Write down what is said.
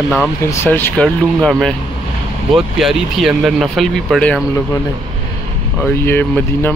नाम फिर सर्च कर लूँगा मैं। बहुत प्यारी थी, अंदर नफल भी पढ़े हम लोगों ने। और ये मदीना।